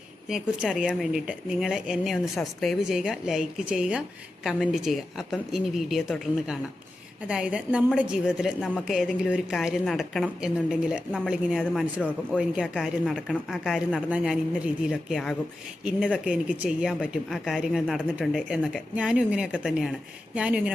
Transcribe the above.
ഇതിനെക്കുറിച്ച് അറിയാൻ വേണ്ടിയിട്ട് നിങ്ങൾ എന്നെ ഒന്ന് സബ്സ്ക്രൈബ് ചെയ്യുക, ലൈക്ക് ചെയ്യുക, കമൻറ്റ് ചെയ്യുക. അപ്പം ഇനി വീഡിയോ തുടർന്ന് കാണാം. അതായത് നമ്മുടെ ജീവിതത്തിൽ നമുക്ക് ഏതെങ്കിലും ഒരു കാര്യം നടക്കണം എന്നുണ്ടെങ്കിൽ നമ്മളിങ്ങനെ അത് മനസ്സിലോർക്കും, ഓ എനിക്ക് ആ കാര്യം നടക്കണം, ആ കാര്യം നടന്നാൽ ഞാൻ ഇന്ന രീതിയിലൊക്കെ ആകും, ഇന്നതൊക്കെ എനിക്ക് ചെയ്യാൻ പറ്റും, ആ കാര്യങ്ങൾ നടന്നിട്ടുണ്ട് എന്നൊക്കെ. ഞാനും ഇങ്ങനെയൊക്കെ തന്നെയാണ്. ഞാനും ഇങ്ങനെ.